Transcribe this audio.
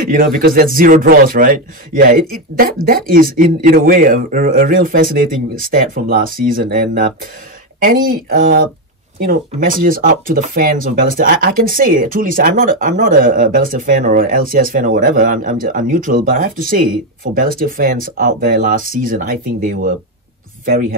You know, because that's zero draws, right? Yeah, that is in a way a real fascinating stat from last season. And any you know, messages out to the fans of Balestier? I can say, truly say, I'm not a Balestier fan or an LCS fan or whatever. I'm neutral, but I have to say, for Balestier fans out there last season, I think they were very